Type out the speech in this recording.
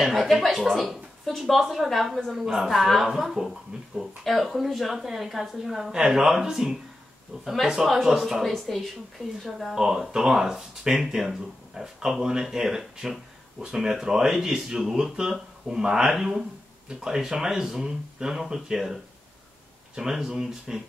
Aí depois, tipo assim, futebol você jogava, mas eu não gostava. Ah, jogava muito pouco, muito pouco. Quando o Jonathan era em casa, você jogava. É, jogava tipo assim. O pessoal Mas qual jogo de gostava. PlayStation que a gente jogava? Ó, então vamos lá, Super Nintendo. Aí acabou, né? É, tinha o Super Metroid, esse de luta, o Mario. Aí tinha mais um, não lembro qual que era. Tinha mais um de Super